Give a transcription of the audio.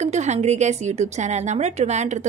Welcome to Hungry Guys YouTube channel. നമ്മുടെ ട്രിവാൻഡ്രത്ത്